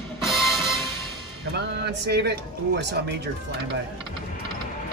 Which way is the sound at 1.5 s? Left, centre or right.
Right.